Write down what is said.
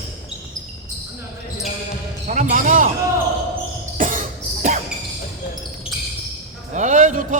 사람 많아. 아이, 좋다.